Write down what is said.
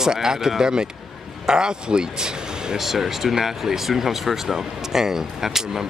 It's an academic athlete. Yes, sir. Student athlete. Student comes first, though. Dang. Have to remember.